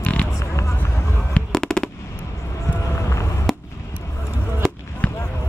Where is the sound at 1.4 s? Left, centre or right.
Centre.